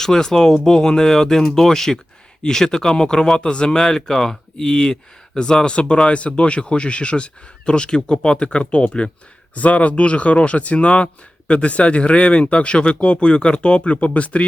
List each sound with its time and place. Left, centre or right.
0.0 s speech: centre; by 14.4 s left